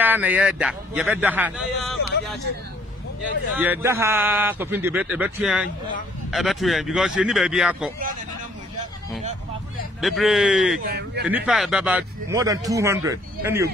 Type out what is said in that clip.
Na yɛda, yɛbɛda ha, yɛda ha kɔpem deɛ ɛbɛto yɛn because yɛni baabi akɔ. Bebree nnipa a ɛbɛba more than 200 ɛne.